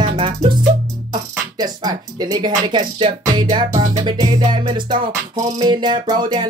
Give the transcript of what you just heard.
My new suit. That's right. The nigga had to catch that fade that bomb every day that I'm in the stone. Homie that bro that.